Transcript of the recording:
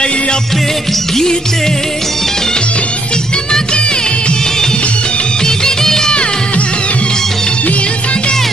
අපේ ගීතේ. සිත මගේ පිබිදිලා නිල් සඳ.